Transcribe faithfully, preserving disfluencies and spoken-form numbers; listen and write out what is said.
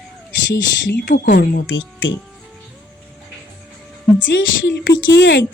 সেই শিল্পকর্ম দেখতে, যে শিল্পীকে।